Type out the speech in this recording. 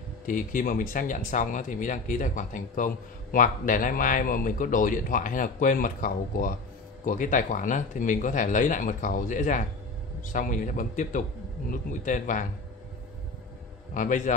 Thì khi mà mình xác nhận xong á, thì mới đăng ký tài khoản thành công. Hoặc để nay mai mà mình có đổi điện thoại hay là quên mật khẩu của cái tài khoản á, thì mình có thể lấy lại mật khẩu dễ dàng. Xong mình sẽ bấm tiếp tục nút mũi tên vàng. Bây giờ.